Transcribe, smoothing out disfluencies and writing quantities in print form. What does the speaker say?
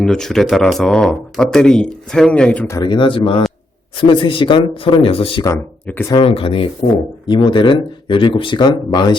노출에 따라서 배터리 사용량이 좀 다르긴 하지만 23시간, 36시간 이렇게 사용이 가능했고, 이 모델은 17시간, 40